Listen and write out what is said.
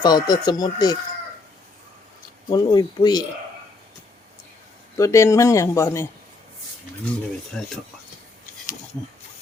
เฝ้าแต่สมุดเลข หมุนอุ้ยปุ้ย ตัวเด่นมันหยังบ่นี่ มันจะไปใช่เถอะ